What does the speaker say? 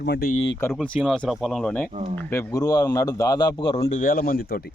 ఈ కరుకుల శ్రీనివాసరావు పొలంలోనే రేపు గురువారం నాడు దాదాపుగా 2000 మందితోటి.